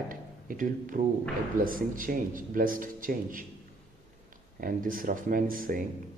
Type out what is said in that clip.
It will prove a blessed change. And this rough man is saying,